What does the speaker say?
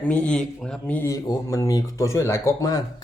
มีอีกนะครับ มีอีกโอ้มันมีตัวช่วยหลายก๊อกมาก